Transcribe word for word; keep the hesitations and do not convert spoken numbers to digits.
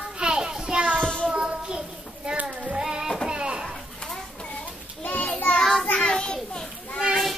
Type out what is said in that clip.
Hey, walking the river.